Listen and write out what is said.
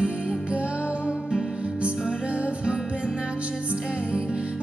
You go, sort of hoping that you'd stay.